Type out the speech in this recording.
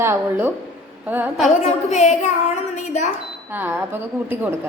ആവുള്ളൂ. അത് നമുക്ക് വേഗം ആവണമെന്നുണ്ടെങ്കിൽ ഇതാ. അപ്പോൾ അത് കൂട്ടി കൊടുക്കാം.